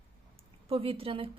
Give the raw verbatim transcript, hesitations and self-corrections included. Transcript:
повітряних.